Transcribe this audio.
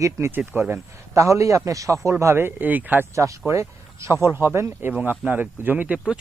নিশ্চিত করবেন। তাহলেই আপনি সফলভাবে এই ঘাস চাষ করে সফল হবেন এবং আপনার জমিতে প্রচুর।